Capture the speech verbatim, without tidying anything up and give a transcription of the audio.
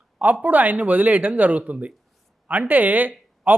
అప్పుడు ఆయన్ని వదిలేయటం జరుగుతుంది. అంటే.